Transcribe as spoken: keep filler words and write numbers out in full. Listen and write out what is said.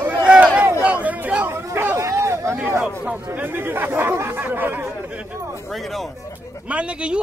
Let's go, let's go, let's go. I need help. Talk to me. That nigga Bring it on. My nigga, you.